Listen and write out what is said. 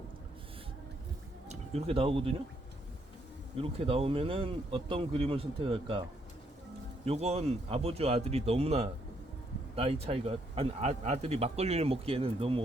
이렇게 나오거든요. 이렇게 나오면은 어떤 그림을 선택할까? 요건 아버지와 아들이 너무나 나이 차이가, 아니, 아들이 막걸리를 먹기에는 너무.